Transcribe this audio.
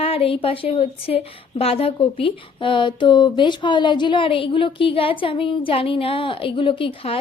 আর এই পাশে হচ্ছে বাঁধাকপি। তো বেশ ভালো লাগছিল। আর এইগুলো কি গাছ আমি জানি না, এগুলো কি ঘাস।